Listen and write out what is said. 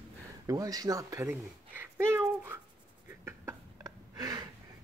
Why is he not petting me? Meow.